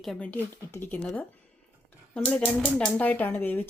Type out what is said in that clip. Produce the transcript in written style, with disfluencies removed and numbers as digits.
വേണ്ടി ഇട്ടിരിക്കുന്നത്. നമ്മൾ രണ്ടും രണ്ടായിട്ടാണ്.